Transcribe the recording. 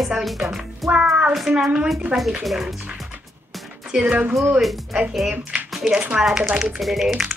Să audităm. Wow, sunt mai multe pachetele aici. Ce drăguț! Ok, uitați cum arată pachetelele.